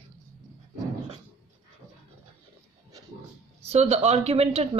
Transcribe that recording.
So the augmented